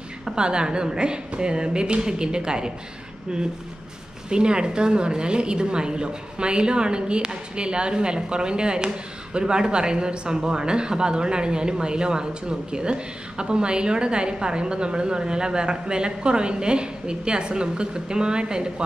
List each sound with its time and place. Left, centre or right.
0.4 s a woman's voice: right
4.3 s a woman's voice: right